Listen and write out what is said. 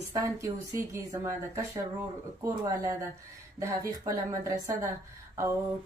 پاکستان کې اوسېږي، زما د کشر ورور کور والا ده، د هغې خپله مدرسه ده او.